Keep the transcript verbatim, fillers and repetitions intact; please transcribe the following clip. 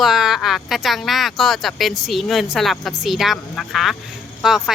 กระจังหน้าก็จะเป็นสีเงินสลับกับสีดำนะคะ ก็ไฟ